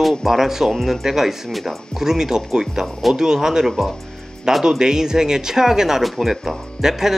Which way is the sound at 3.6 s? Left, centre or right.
Centre.